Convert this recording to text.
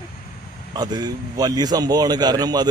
അത് വലിയ സംഭവമാണ്. കാരണം അത്.